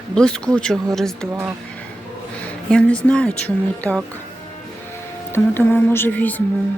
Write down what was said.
Блискучого Різдва. Я не знаю, чому так. Тому думаю, може, візьму.